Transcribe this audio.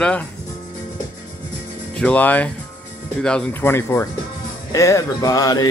July 2024. Everybody.